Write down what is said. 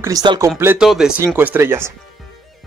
Cristal completo de 5 estrellas.